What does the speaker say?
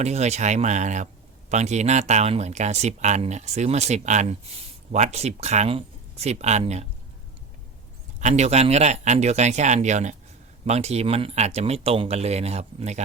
ที่เคยใช้มานะครับ บางทีหน้าตามันเหมือนกัน10 อันเนี่ยซื้อมา 10 อัน วัด 10 ครั้ง 10 อันเนี่ย อันเดียวกันก็ได้ อันเดียวกันแค่อันเดียวเนี่ย บางทีมันอาจจะไม่ตรงกันเลยนะครับในการ